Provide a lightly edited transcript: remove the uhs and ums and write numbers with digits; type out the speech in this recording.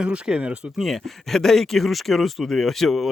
Грушки не ростуть. Ні, деякі грушки ростуть. Диви, ось.